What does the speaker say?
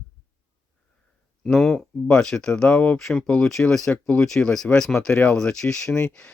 Ну, бачите, да, в общем, получилось як получилось. Весь матеріал зачищений.